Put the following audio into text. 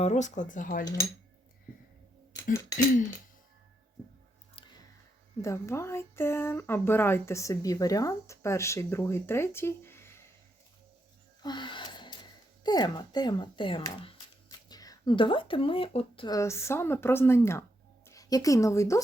Розклад загальний. Давайте, обирайте собі варіант. Перший, другий, третій. Тема, тема, тема. Ну, давайте ми от саме про знання. Який новий досвід?